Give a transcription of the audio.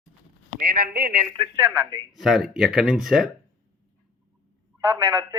నేను క్రిస్టియన్ అండి. సార్ ఎక్కడి నుంచి సార్? సార్ నేను.